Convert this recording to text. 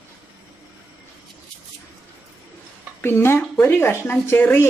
പിന്നെ ഒരു കഷ്ണം ചെറിയ